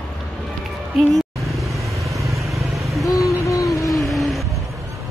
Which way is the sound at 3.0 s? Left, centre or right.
Left.